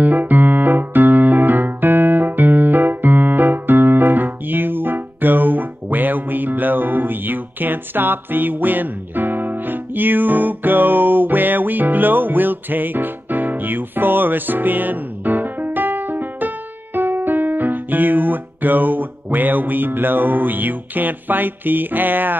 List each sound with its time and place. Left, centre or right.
0.0 s keyboard: right